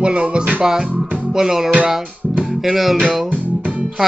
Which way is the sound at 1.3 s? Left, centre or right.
Centre.